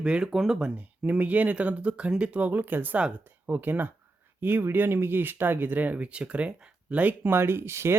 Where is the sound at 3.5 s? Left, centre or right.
Right.